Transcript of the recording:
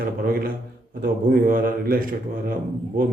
ಪರವಾಗಿಲ್ಲ. ಅಥವಾ ಭೂಮಿ ವ್ಯವಹಾರ, ರಿಯಲ್ ಎಸ್ಟೇಟ್ ವ್ಯವಹಾರ, ಭೂಮಿ.